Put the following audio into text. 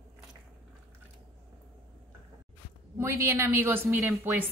Muy bien, amigos, miren, pues.